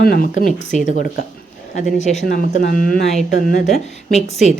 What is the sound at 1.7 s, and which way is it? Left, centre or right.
A woman's voice, left.